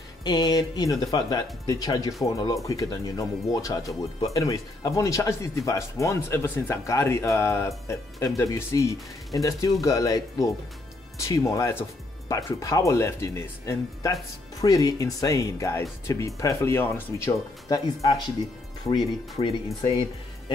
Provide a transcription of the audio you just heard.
And you know, the fact that they charge your phone a lot quicker than your normal wall charger would. But anyways, I've only charged this device once ever since I got it at MWC, and I still got like, well, 2 more lights of battery power left in this, and that's pretty insane, guys, to be perfectly honest with you. That is actually pretty, pretty insane.